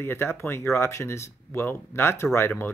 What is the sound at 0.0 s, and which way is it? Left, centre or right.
Speech, left.